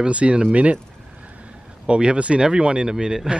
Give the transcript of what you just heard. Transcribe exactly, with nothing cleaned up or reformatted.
Haven't seen in a minute. Well, we haven't seen everyone in a minute.